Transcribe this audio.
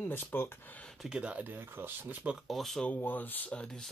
This book to get that idea across. This book also was